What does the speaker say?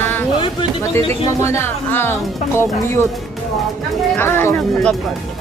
Matitikman mo na ang commute. Commute.